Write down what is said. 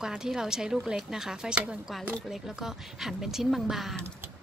กวาที่เราใช้ลูกเล็กนะคะฝ้ายใช้แตงกวาลูกเล็กแล้วก็หั่นเป็นชิ้นบางๆ